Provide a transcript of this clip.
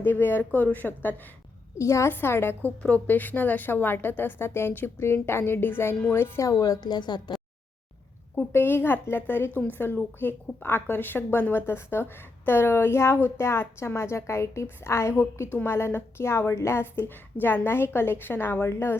Wear करू शकतात. ह्या साड्या खूप प्रोफेशनल अशा वाटत असतात. यांची प्रिंट आणि डिझाईनमुळेच या ओळखल्या जातात. कुठेही घातल्या तरी तुमचं लुक हे खूप आकर्षक बनवत असतं. तर ह्या होत्या आजच्या माझ्या काही tips. I hope की तुम्हाला नक्की आवडल्या असतील. ज्यांना हे कलेक्शन आवडलं.